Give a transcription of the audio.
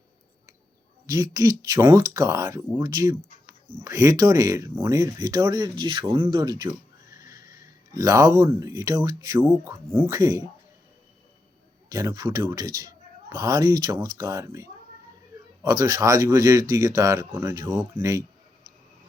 যে কি চমৎকার, ওর যে ভেতরের, মনের ভেতরের যে সৌন্দর্য, লাবণ্য, এটা ওর চোখ মুখে যেন ফুটে উঠেছে। ভারী চমৎকার মেয়ে। অত সাজগোজের দিকে তার কোনো ঝোঁক নেই।